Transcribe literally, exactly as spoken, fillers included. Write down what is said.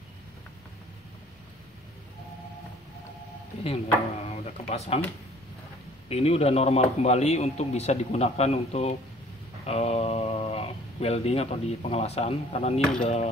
Oke, udah, udah kepasang. Ini udah normal kembali untuk bisa digunakan untuk uh, welding atau di pengelasan, karena ini udah.